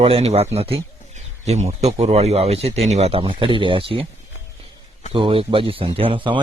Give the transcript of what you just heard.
કોરવાળિયાની વાત નથી, જે મોટો કોરવાળિયો આવે છે તેની વાત આપણે કરી રહ્યા છીએ. તો એક બાજુ સંધ્યાનો સમય.